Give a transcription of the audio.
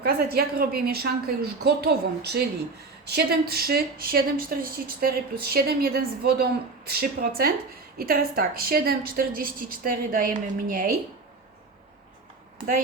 Pokazać, jak robię mieszankę już gotową, czyli 7,3, 7,44 plus 7,1 z wodą 3%. I teraz tak, 7,44 dajemy mniej.